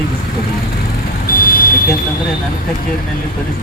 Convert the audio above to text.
ಕೊಡಿ. ಯಾಕೆಂತಂದರೆ ನನ್ನ ಕಚೇರಿನಲ್ಲಿ ಪರಿಸ್ಥಿತಿ.